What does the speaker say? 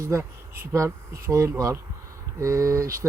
Süper Soil var. İşte.